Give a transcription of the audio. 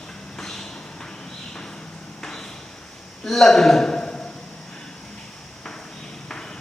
લગ્ન.